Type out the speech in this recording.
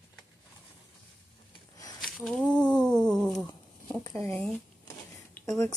Ooh, okay. It looks